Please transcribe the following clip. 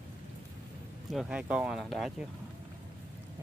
Được hai con rồi nè, đã chưa?